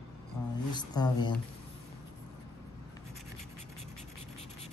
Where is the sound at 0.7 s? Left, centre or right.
Centre.